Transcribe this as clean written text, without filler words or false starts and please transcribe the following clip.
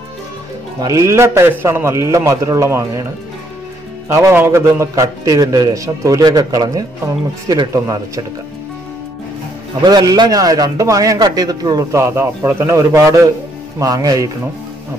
നല്ല ടേസ്റ്റാണ്, നല്ല മധുരമുള്ള മാങ്ങയാണ്. അപ്പോൾ നമുക്കിതൊന്ന് കട്ട് ചെയ്തതിന്റെ ശേഷം തൊലിയൊക്കെ കളഞ്ഞ് നമ്മൾ മിക്സിയിലിട്ടൊന്ന് അരച്ചെടുക്കാം. അപ്പോൾ ഇതെല്ലാം ഞാൻ രണ്ട് മാങ്ങ ഞാൻ കട്ട് ചെയ്തിട്ടുള്ളൂ കേട്ടോ. അത് അപ്പോൾ തന്നെ ഒരുപാട് മാങ്ങ ആയിരിക്കണം.